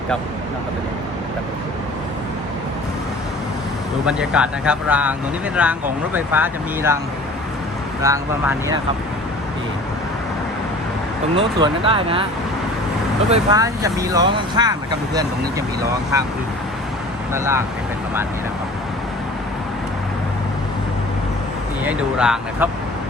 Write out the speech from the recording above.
ครับนั่นก็เป็น ดูบรรยากาศนะครับ รางตรงนี้เป็นรางของรถไฟฟ้าจะมีรางประมาณนี้นะครับ นี่ ตรงโน้นสวนกันได้นะ รถไฟฟ้าจะมีล้อข้างๆนะครับเพื่อนๆตรงนี้จะมีล้อข้างๆขึ้น ด้านล่างเป็นประมาณนี้นะครับ นี่ให้ดูรางนะครับ